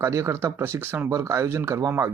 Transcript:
કાર્યકર્તા પ્રશિક્ષણ વર્ગ આયોજન કરવામાં આવ્યું.